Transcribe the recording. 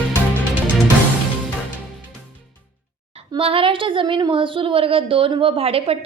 महाराष्ट्र जमीन महसूल वर्ग 2 व भाडेपट्टा.